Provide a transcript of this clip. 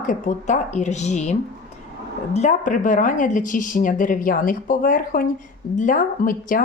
Накипу та іржі, для прибирання, для чищення дерев'яних поверхонь, для миття.